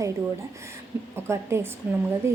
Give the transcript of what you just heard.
Side కూడా ఒక అట్ట వేసుకున్నాం కదా.